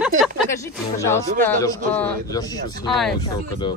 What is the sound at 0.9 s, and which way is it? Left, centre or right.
Speech, centre.